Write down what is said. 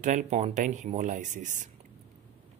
Pontine hemolysis.